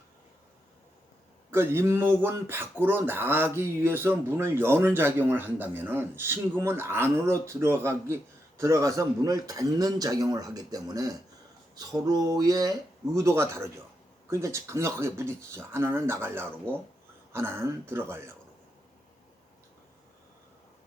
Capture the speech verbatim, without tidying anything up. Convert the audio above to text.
그러니까 인목은 밖으로 나가기 위해서 문을 여는 작용을 한다면은 신금은 안으로 들어가기 들어가서 문을 닫는 작용을 하기 때문에 서로의 의도가 다르죠. 그러니까 강력하게 부딪히죠. 하나는 나가려고 그러고 하나는 들어가려고 그러고.